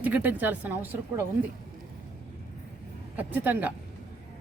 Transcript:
ప్రతిఘటించాల్సిన అవసరం కూడా ఉంది ఖచ్చితంగా.